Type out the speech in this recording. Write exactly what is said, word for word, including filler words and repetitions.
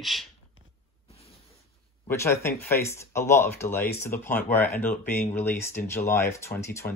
Which I think faced a lot of delays to the point where it ended up being released in July of twenty twenty.